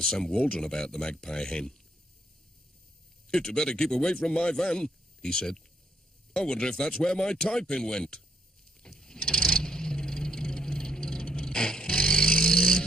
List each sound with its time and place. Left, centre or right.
0.0 s speech: left
3.3 s speech: left
8.9 s vehicle: left